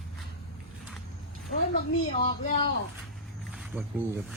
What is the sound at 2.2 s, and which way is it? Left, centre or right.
Speech, centre.